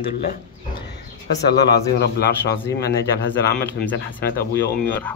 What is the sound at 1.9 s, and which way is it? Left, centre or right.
Speech, left.